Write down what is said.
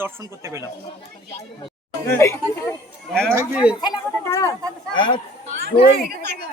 দর্শন করতে পেলাম। 1, 2।